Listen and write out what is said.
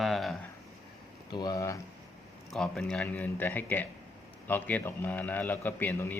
ตัว กรอบเป็นงานเงินแต่ให้แกะ ล็อกเก็ตออกมานะ แล้วก็เปลี่ยนตรงนี้